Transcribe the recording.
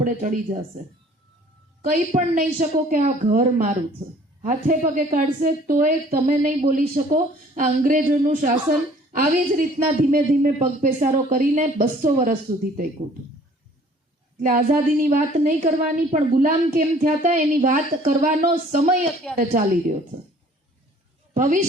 ચડી જશે, કંઈ પણ નહીં શકો કે આ ઘર મારું છે. હાથે પગે કાઢશે તોય તમે નહીં બોલી શકો. આ અંગ્રેજોનું શાસન આવી જ રીતના ધીમે ધીમે પગ પેસારો કરીને 200 વર્ષ સુધી ટક્યું હતું. એટલે આઝાદીની વાત નહીં કરવાની, પણ ગુલામ કેમ થયા હતા એની વાત કરવાનો સમય અત્યારે ચાલી રહ્યો છે. ભવિષ્ય.